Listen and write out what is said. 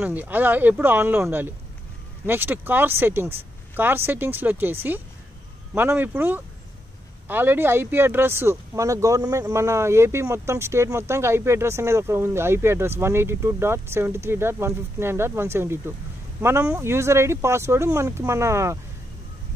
ఉంది, అది ఎప్పుడు ఆన్లో ఉండాలి. Next car settings. Car సెట్టింగ్స్లో వచ్చేసి మనం ఇప్పుడు already IP address మన గవర్నమెంట్ మన ఏపీ మొత్తం స్టేట్ మొత్తం ఐపీ అడ్రస్ అనేది ఒక ఉంది. IP address 182.73.159.172. మనం user ID password మనకి మన